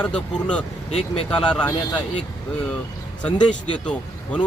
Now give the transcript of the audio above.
सौहार्दपूर्ण एकमेकाला राहण्याचा एक संदेश देतो. म्हणून.